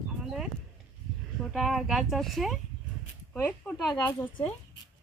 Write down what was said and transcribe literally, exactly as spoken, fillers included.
আমাদের গোটা গাছ আছে, কয়েক কোটা গাছ আছে।